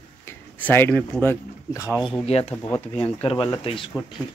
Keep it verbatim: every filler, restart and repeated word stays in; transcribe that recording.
Side में पूरा घाव हो गया था बहुत भयंकर वाला, तो इसको ठीक।